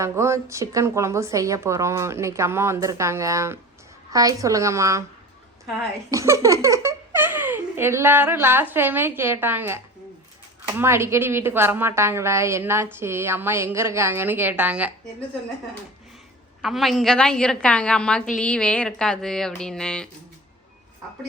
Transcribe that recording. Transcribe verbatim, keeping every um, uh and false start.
நாங்கள் சிக்கன் குழம்பு செய்ய போகிறோம். இன்னைக்கு அம்மா வந்திருக்காங்க. ஹாய் சொல்லுங்கம்மா. ஹாய். எல்லாரும் லாஸ்ட் டைமே கேட்டாங்க, அம்மா அடிக்கடி வீட்டுக்கு வரமாட்டாங்களா, என்னாச்சு, அம்மா எங்கே இருக்காங்கன்னு கேட்டாங்க. என்ன சொன்ன? அம்மா இங்கே தான் இருக்காங்க, அம்மாவுக்கு லீவே இருக்காது அப்படின்னு. அப்படி.